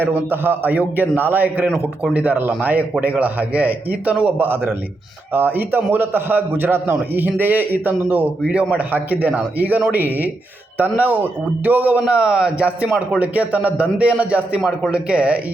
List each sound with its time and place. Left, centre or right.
0.0 s a man's voice: right
4.4 s a man's voice: right